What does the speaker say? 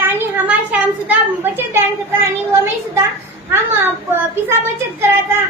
आणि हमार श्याम सुद्धा बचत बँक आणि वमे सुद्धा हम पिसा बचत कराचा।